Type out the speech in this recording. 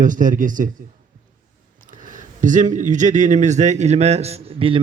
Göstergesi. Bizim yüce dinimizde ilme, bilime.